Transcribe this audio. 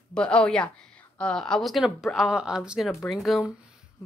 But oh yeah, I was gonna bring them.